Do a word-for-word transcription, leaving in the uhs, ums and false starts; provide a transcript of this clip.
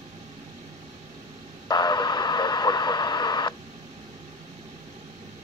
Uh, with you guys, forty-four.